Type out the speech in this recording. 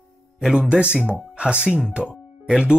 El undécimo, Jacinto. El